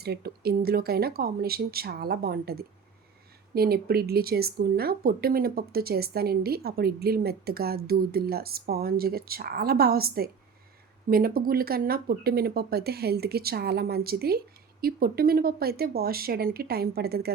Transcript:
Pesarattu ఎందులోకైనా combination చాలా బాగుంటుంది. నేను ఎప్పుడు ఇడ్లీ చేసుకున్నా పొట్టు మినపప్పుతో చేస్తానండి. అప్పుడు ఇడ్లీలు మెత్తగా, దూదుల్లా, స్పాంజ్గా చాలా బాగా వస్తాయి. మినపగుళ్ళు కన్నా పొట్టు మినపప్పు అయితే హెల్త్కి చాలా మంచిది. ఈ పొట్టు మినపప్పు అయితే వాష్ చేయడానికి టైం పడుతుంది.